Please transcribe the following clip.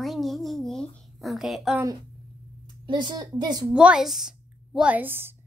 Okay, this was.